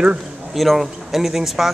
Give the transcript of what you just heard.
You know, anything's possible.